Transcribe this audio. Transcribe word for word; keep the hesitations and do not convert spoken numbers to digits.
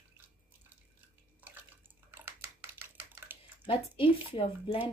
But if you have blended